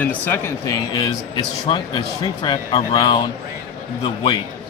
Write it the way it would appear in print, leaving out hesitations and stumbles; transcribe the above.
And the second thing is it's shrink wrap around the weight.